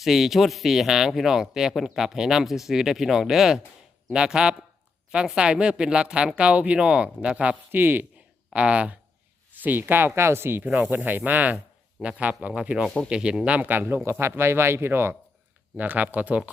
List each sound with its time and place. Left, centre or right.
0.0 s speech: centre
7.7 s speech: right
8.5 s speech: centre; by 10.6 s right
10.6 s speech: right
15.8 s speech: right